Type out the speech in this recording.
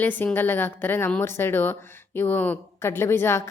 ಸಿಂಗಲ್ಲಾಗಿ ಹಾಕ್ತಾರೆ. ನಮ್ಮೂರ ಸೈಡು ಇವು ಕಡಲೆ ಬೀಜ.